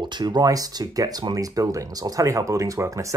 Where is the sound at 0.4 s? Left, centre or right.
Right.